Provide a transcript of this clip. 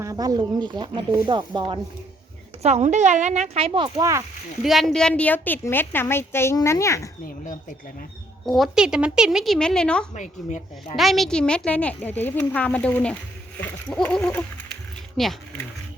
มาบ้านลุงอีกแล้ว มาดูดอกบอน2 เดือนแล้วนะใครบอกว่าเดือนเดือนเดียวติดเม็ดนะไม่จริงนะเนี่ย นี่มันเริ่มติดเลยไหม โอ้ติดแต่มันติดไม่กี่เม็ดเลยเนาะ ไม่กี่เม็ดเลย ได้ไม่กี่เม็ดเลยเนี่ยเดี๋ยวจะพินพามาดูเนี่ยอุ๊ยอุ๊ยอุ๊ยเนี่ย อืม